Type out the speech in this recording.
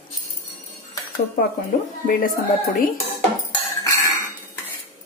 ಸೊಪ್ಪು ಹಾಕ್ಕೊಂಡು ಬೇಳೆ ಸಾಂಬಾರು ಪುಡಿ.